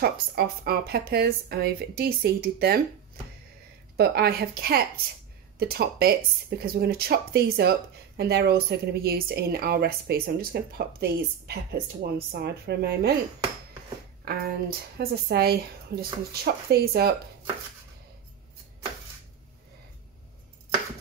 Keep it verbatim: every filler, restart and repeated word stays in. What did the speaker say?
Tops off our peppers. I've deseeded them, but I have kept the top bits because we're gonna chop these up and they're also gonna be used in our recipe. So I'm just gonna pop these peppers to one side for a moment. And as I say, I'm just gonna chop these up.